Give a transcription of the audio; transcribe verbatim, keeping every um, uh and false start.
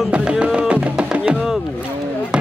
Senyum, senyum.